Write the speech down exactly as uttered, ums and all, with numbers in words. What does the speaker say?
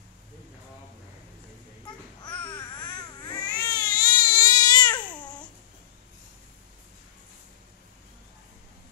Biết sao không? Nãy điện điện điện thoại kêu hỏi.